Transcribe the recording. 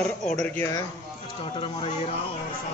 Order किया है, starter हमारा ये रहा और।